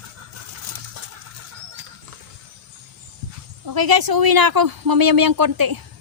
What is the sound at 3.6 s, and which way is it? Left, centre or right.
Speech, right.